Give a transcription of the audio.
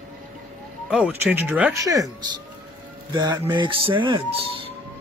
Oh, it's changing directions. That makes sense.